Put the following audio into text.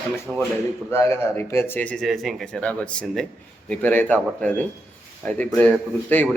Machine కూడా లేదు. ఇప్పుడు దాకా రిపేర్ చేసి చేసి ఇంకా చిరాకు వచ్చింది, రిపేర్ అయితే అవ్వట్లేదు. అయితే ఇప్పుడు కుదిరితే ఇప్పుడు.